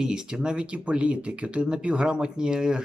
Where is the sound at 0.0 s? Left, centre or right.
Centre.